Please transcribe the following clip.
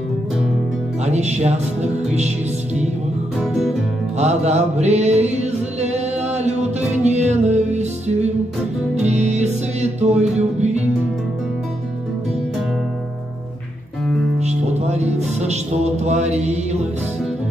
О несчастных и счастливых, о добре и зле, о лютой ненависти и святой любви. Что творится, что творилось.